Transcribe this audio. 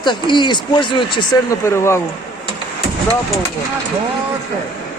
І использують чисельну перевагу. Да, Павло?